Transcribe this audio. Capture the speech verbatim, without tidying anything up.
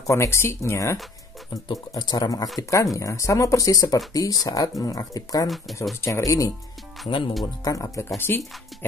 Koneksinya untuk cara mengaktifkannya sama persis seperti saat mengaktifkan resolusi changer ini dengan menggunakan aplikasi.